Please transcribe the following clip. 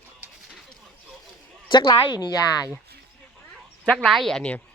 จักไร่นี่ยาย จักไร่อันนี้